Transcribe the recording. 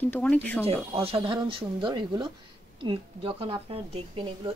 কিন্তু অনেক সুন্দর, অসাধারণ সুন্দর এগুলো। যখন আপনারা দেখবেন এগুলো।